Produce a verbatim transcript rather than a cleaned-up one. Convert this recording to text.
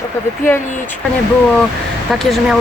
Trochę wypielić. Nie było takie, że miało.